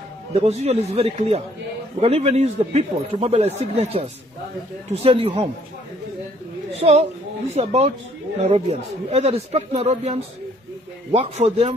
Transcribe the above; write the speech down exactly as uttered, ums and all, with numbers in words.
The constitution is very clear. You can even use the people to mobilize signatures to send you home. So this is about Nairobians. You either respect Nairobians, work for them.